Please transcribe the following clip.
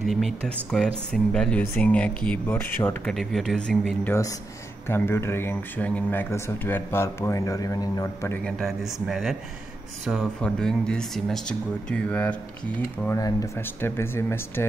Limit a square symbol using a keyboard shortcut. If you are using Windows computer, you can showing in Microsoft Word, PowerPoint, or even in Notepad, you can try this method. So for doing this, you must go to your keyboard, and the first step is you must